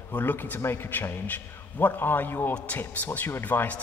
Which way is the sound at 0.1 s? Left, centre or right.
Left.